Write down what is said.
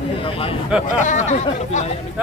Lebih layak.